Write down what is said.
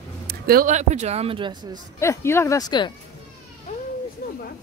They look like pyjama dresses. Yeah, you like that skirt? Oh, it's not bad.